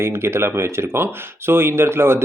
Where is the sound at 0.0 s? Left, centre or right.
Right.